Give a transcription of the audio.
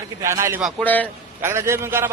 Fan आले बा कुठे? एकदा जय भीम करा.